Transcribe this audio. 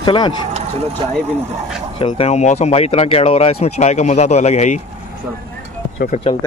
चलें आज, चलो चाय पीने चलते हैं। मौसम भाई इतना कैड़ा हो रहा है, इसमें चाय का मज़ा तो अलग है ही। चलो फिर चलते हैं।